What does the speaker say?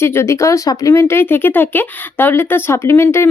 যদি কারো সাপ্লিমেন্টারি থেকে থাকে, তাহলে তার সাপ্লিমেন্টারি।